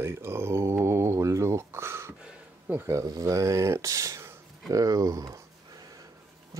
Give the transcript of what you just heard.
Oh, look. Look at that. Oh. What